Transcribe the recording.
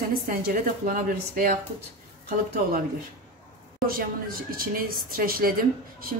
Tencere de kullanabiliriz veyahut kalıpta olabilir. Borcamın içini streçledim. Şimdi